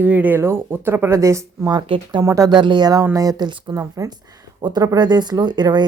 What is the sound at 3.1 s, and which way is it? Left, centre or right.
Speech, right.